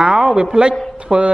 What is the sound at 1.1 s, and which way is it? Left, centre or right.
Speech, right.